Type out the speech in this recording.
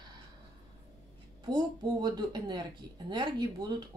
По поводу энергии. Энергии будут